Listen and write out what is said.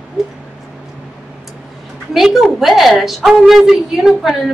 Make a wish. Oh, there's a unicorn in the